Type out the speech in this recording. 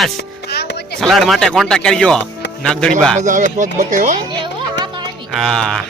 Salad માટે contact કરજો નાગધણી બા. મજા આવે તો જ બકે હો. હા.